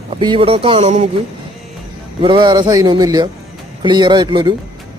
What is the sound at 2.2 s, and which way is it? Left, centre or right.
A man's voice, centre.